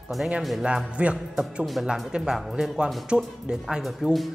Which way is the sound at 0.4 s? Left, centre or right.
Centre.